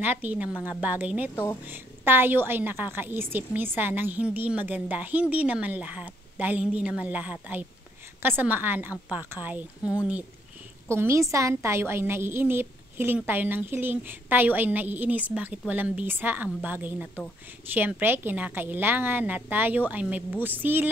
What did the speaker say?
Natin ng mga bagay nito, tayo ay nakakaisip minsan ng hindi maganda. Hindi naman lahat, dahil hindi naman lahat ay kasamaan ang pakay. Ngunit kung minsan tayo ay naiinip, hiling tayo ng hiling, tayo ay naiinis, bakit walang bisa ang bagay na to? Siyempre, kinakailangan na tayo ay may busila.